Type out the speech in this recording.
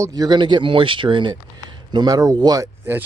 You're going to get moisture in it, no matter what.